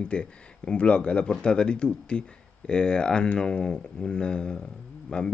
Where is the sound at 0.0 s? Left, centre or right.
Left.